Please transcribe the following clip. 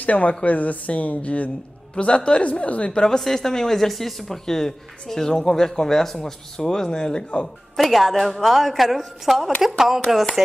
Tem uma coisa assim de... Para os atores mesmo, e para vocês também um exercício, porque vocês vão conversam com as pessoas, né? Legal. Obrigada. Ó, eu quero só bater palma pra você.